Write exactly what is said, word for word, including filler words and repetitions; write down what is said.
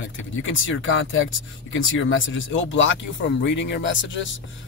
Connectivity. You can see your contacts, you can see your messages. It will block you from reading your messages.